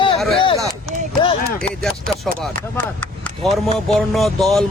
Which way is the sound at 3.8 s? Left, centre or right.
Centre.